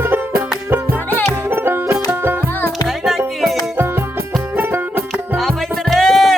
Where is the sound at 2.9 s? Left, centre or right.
Centre.